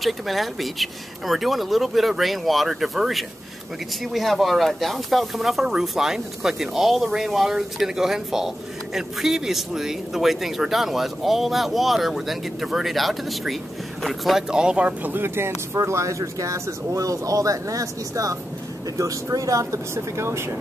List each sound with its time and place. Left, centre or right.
0.0 s speech: centre
14.5 s speech: centre; by 20.5 s right